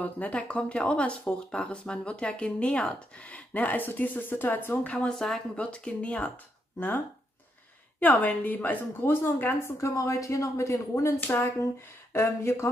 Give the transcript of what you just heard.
Ne? Da kommt ja auch was Fruchtbares, man wird ja genährt. Ne? Also diese Situation, kann man sagen, wird genährt. Ne? Ja, meine Lieben, also im Großen und Ganzen können wir heute hier noch mit den Runen sagen, hier kommt